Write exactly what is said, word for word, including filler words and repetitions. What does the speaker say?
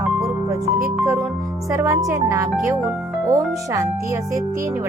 कापूर प्रज्वलित करून सर्वांचे नाम घेऊन ओम शांती असे तीन वेळा.